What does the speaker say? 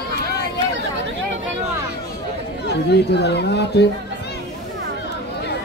Seguito da Lonato.